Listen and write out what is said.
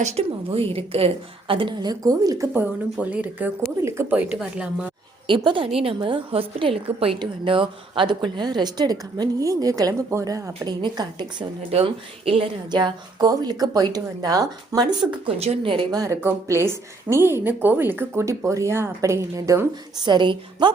கஷ்டமாகவும் இருக்குது. அதனால கோவிலுக்கு போகணும் போல இருக்கு. கோவிலுக்கு போயிட்டு வரலாமா? இப்போதானே நம்ம ஹாஸ்பிட்டலுக்கு போயிட்டு வந்தோம், அதுக்குள்ளே ரெஸ்ட் எடுக்காமல் நீ எங்கே கிளம்ப போகிற அப்படின்னு கார்த்திக் சொன்னதும், இல்லை ராஜா, கோவிலுக்கு போயிட்டு வந்தால் மனசுக்கு கொஞ்சம் நிறைவாக இருக்கும், ப்ளீஸ் நீ என்ன கோவிலுக்கு கூட்டி போறியா அப்படின்னதும், சரி வா.